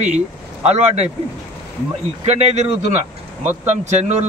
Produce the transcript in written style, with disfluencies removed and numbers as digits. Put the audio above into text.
అలవాటు అయిపోయింది. ఇక్కడనే తిరుగుతున్నా మొత్తం చెన్నూరులో.